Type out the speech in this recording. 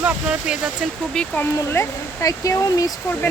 আপনারা পেয়ে যাচ্ছেন খুবই কম মূল্যে, তাই কেউ মিস করবেন।